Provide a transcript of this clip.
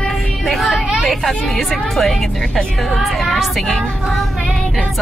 They have music playing in their headphones and are singing. And it's